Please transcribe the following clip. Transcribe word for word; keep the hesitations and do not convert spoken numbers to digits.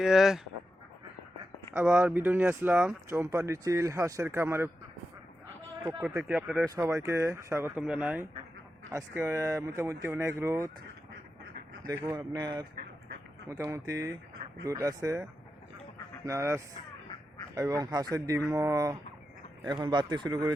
আবার ভিডিও নিয়ে আসলাম চম্পা ডিচিল হাঁসের খামারের পক্ষ থেকে আপনাদের সবাইকে স্বাগতম জানাই। আজকে মোটামুটি অনেক রোদ, দেখুন আপনার মোটামুটি রোদ আছে নারাজ এবং হাঁসের ডিমও এখন বাড়তে শুরু করে।